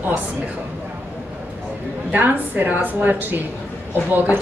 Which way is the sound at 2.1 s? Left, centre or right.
Right.